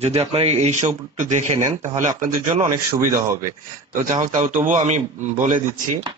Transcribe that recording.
যদি আপনারা এইসব একটু দেখে নেন তাহলে আপনাদের জন্য অনেক সুবিধা হবে। তো যা হোক, তাও তবুও আমি বলে দিচ্ছি।